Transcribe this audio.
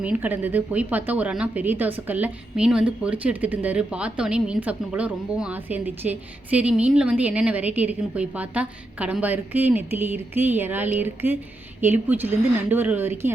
மீன் கடந்தது. போய் பார்த்தா ஒரு அண்ணா பெரிய தோசைக்கல்ல மீன் வந்து பொரிச்சு எடுத்துகிட்டு இருந்தார். பார்த்தோன்னே மீன் சாப்பிடணும் போல் ரொம்பவும் ஆசையாக இருந்துச்சு. சரி, மீனில் வந்து என்னென்ன வெரைட்டி இருக்குன்னு போய் பார்த்தா கடம்பா இருக்குது, நெத்திலி இருக்குது, இறால் இருக்குது, எலிப்பூச்சிலேருந்து நண்டு வறுவல் வரைக்கும்.